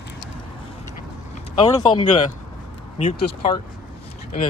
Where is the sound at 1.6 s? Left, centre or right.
Centre.